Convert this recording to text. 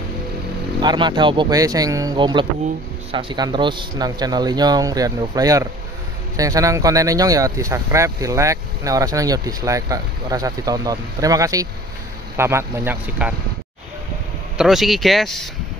Armada opo bae sing nggo mlebu, saksikan terus nang channel Nyong Rian Flyer. Sing seneng konten Nyong ya di subscribe, di like, nek ora seneng ya dislike, ora usah ditonton. Terima kasih. Selamat menyaksikan. Terus iki guys,